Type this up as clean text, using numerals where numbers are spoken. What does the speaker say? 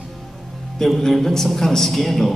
There had been some kind of scandal.